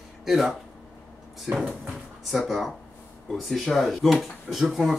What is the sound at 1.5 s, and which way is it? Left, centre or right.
Speech, centre.